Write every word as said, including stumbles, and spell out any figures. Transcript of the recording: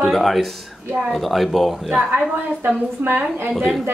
To the eyes. Yeah. Or the eyeball. Yeah. The eyeball has the movement, and Okay. then.